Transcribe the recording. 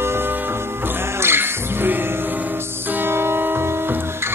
And streets.